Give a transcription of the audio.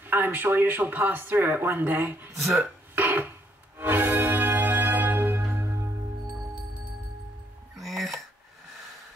I'm sure you shall pass through it one day. Yeah.